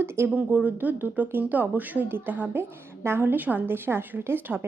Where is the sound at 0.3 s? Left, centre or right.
Right.